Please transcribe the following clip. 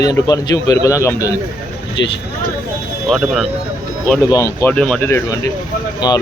15 రూపాయల నుంచి 30 రూపాయల దాకా అమ్ముతుంది. వచ్చేసి water melon quality బాగుంది. క్వాలిటీని బట్టి రేటు బట్టి.